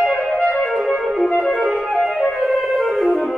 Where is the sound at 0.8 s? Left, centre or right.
Centre.